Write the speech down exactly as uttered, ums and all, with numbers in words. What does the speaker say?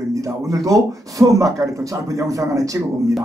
입니다. 오늘도 수업 막간에 또 짧은 영상 하나 찍어봅니다.